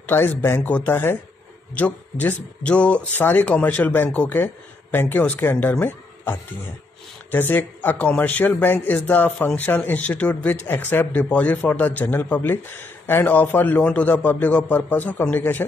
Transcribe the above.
Bank होता है जो सारी कॉमर्शियल बैंकें उसके अंडर में आती हैं। जैसे a commercial bank is the functional institute which accept deposit for the general public and offer loan to the public of purpose of communication।